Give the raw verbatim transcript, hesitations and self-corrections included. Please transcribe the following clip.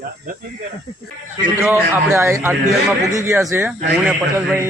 મિત્રો, આપણે આરપીએલમાં પૂગી ગયા છે. હું ને પટેલભાઈ.